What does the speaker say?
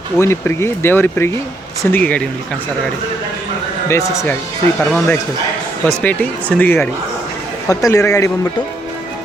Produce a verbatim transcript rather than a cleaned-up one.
ಹೂವಿನಹಿಪ್ಪರಗಿ, ದೇವರಹಿಪ್ಪರಗಿ, ಸಿಂದಗಿ ಗಾಡಿ ನೋಡಿ ಕಾಣಿಸ್ತಾರೆ ಗಾಡಿ. ಬೇಸಿಕ್ಸ್ ಗಾಡಿ, ಶ್ರೀ ಪರಮಾನಂದ ಎಕ್ಸ್ಪ್ರೆಸ್, ಹೊಸಪೇಟೆ ಸಿಂದಗಿ ಗಾಡಿ. ಪಕ್ಕದಲ್ಲಿರೋ ಗಾಡಿ ಬಂದ್ಬಿಟ್ಟು.